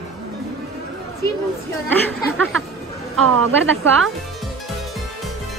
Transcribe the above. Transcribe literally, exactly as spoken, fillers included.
Sì, funziona. Oh, guarda qua.